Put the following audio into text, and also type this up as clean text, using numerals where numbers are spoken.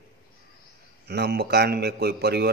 न मकान में कोई परिवर्तन।